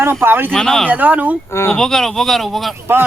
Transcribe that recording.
પાવડી થી નેદવાનું. ઉભો કર, ઉભો કર, ઉભો કર. પણ.